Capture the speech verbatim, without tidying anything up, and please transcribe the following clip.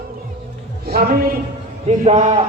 স্বামীর পিতা।